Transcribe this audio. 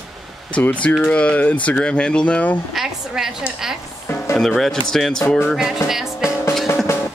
So what's your Instagram handle now? X Ratchet X. And the ratchet stands for? Ratchet ass bitch.